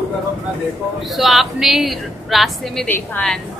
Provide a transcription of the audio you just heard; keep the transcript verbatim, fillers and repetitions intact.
सो, आपने रास्ते में देखा एंड।